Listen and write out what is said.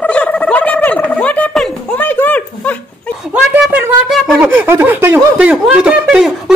What happened? What happened? Oh my God! What happened? What happened? దయ్యం, దయ్యం, భూతం, దయ్యం.